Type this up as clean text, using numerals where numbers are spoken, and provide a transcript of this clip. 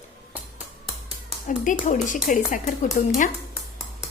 अगदी थोडीशी खडीसाखर कुटून घ्या.